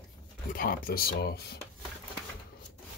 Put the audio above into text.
Pop this off.